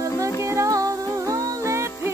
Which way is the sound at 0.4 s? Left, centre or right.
Right.